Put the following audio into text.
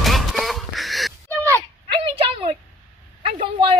យ៉ាងម៉េចអញមិនចង់មកអញចង់វាយ។